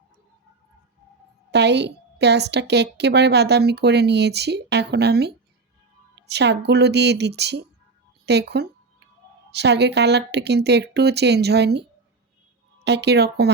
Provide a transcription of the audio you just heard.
তাই পেঁয়াজটাকে একেবারে বাদামি করে নিয়েছি। এখন আমি শাকগুলো দিয়ে দিচ্ছি। দেখুন, শাকের কালারটা কিন্তু একটুও চেঞ্জ হয়নি, একই রকম।